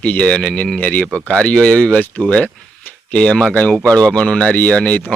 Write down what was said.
જાય અને નિન્યા રહીએ. પણ કાર્યો એવી વસ્તુ છે કે એમાં કંઈ ઉપાડવા પણ ના રહીએ અને એ.